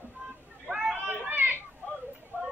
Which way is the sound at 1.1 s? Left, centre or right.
Right.